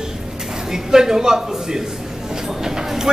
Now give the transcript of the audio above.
E tenham lá paciência.